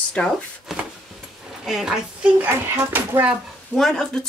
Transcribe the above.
Stuff. And I think I have to grab one of the